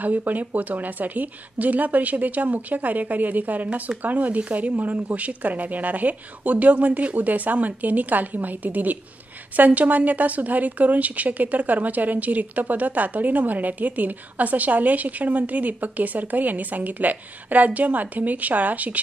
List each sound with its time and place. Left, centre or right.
0.0 s speech: right